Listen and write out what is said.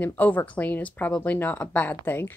Them over clean is probably not a bad thing.